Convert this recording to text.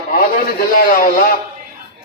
ఆదోని జిల్లా కావాలా?